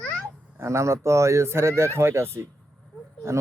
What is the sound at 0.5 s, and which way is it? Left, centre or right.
Speech, right.